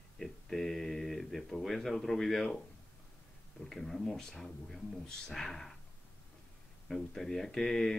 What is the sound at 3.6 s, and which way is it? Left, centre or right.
Speech, centre.